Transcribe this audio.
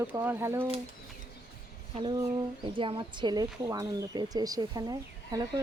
কর, hello hello. এই যে আমার ছেলে খুব আনন্দ পেয়েছে এসে এখানে। হ্যালো করে।